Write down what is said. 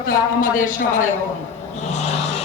আমাদের সহায় হন।